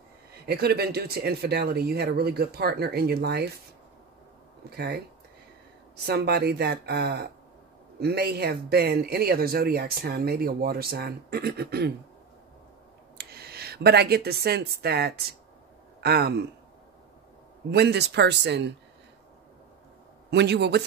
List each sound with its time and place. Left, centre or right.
0.5 s speech: right
4.6 s speech: right
6.0 s speech: right
13.2 s speech: right
17.6 s speech: right
20.2 s speech: right